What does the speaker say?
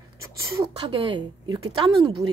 축축하게 이렇게 짜면 물이.